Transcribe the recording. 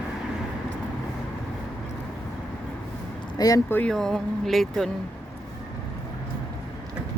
Ayan po yung Layton.